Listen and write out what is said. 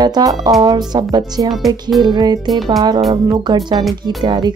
था और सब बच्चे यहाँ पे खेल रहे थे बाहर और हम लोग घर जाने की तैयारी।